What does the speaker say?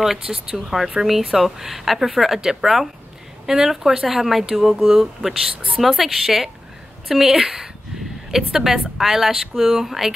It's just too hard for me, so I prefer a dip brow. And then of course I have my duo glue, which smells like shit to me. It's the best eyelash glue.